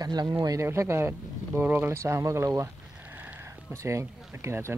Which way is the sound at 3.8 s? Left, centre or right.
Right.